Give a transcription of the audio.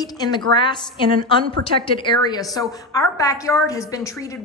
In the grass in an unprotected area. So our backyard has been treated.